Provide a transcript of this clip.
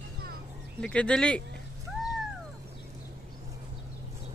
Halika dali.